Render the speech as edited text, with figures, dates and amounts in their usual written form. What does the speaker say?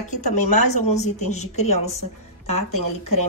Aqui também mais alguns itens de criança, tá? Tem ali creme.